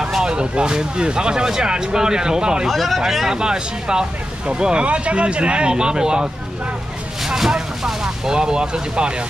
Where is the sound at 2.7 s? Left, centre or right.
Centre.